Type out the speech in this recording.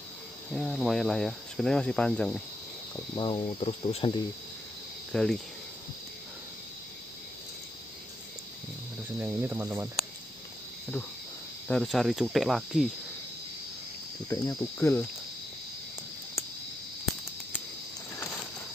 Ya lumayan lah ya. Sebenarnya masih panjang nih kalau mau terus-terusan digali. Terusin yang ini teman-teman. Aduh, kita harus cari cutek lagi. Cuteknya tugel.